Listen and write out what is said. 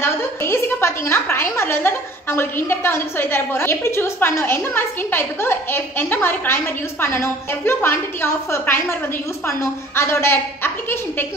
அதாவது பேசிக்காக பார்த்தீங்கன்னா ப்ரைமர்ல இருந்து நான் உங்களுக்கு இன்டெப்த்தாக வந்துட்டு சொல்லி தர போகிறோம். எப்படி சூஸ் பண்ணணும், எந்த மாதிரி ஸ்கின் டைப்புக்கு எந்த மாதிரி ப்ரைமர் யூஸ் பண்ணணும், எவ்வளோ quantity of primer வந்து யூஸ் பண்ணணும், அதோட அப்ளிகேஷன்.